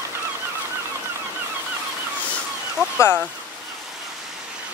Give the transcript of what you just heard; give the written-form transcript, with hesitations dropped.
Hoppa.